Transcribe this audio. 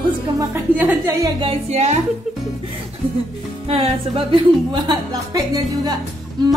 Fokus ke makannya aja ya guys ya. Nah, sebab yang buat lapeknya juga.